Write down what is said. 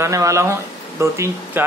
आने वाला हूँ 2, 3, 4।